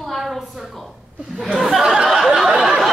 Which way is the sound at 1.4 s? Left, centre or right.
Centre.